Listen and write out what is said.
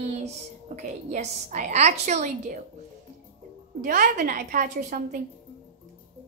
Okay, yes, I actually do. Do I have an eye patch or something?